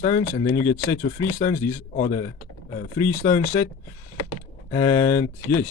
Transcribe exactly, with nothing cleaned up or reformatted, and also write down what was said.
Stones, and then you get sets of three stones. These are the uh, three stone set. And yes.